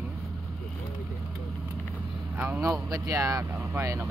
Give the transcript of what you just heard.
Ŏng ngŏ kơ jia, ŏng quay nô.